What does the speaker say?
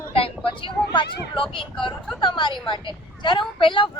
Time પછી હું પાછું બ્લોગિંગ કરું છું તમારી માટે. જ્યારે હું પહેલાં.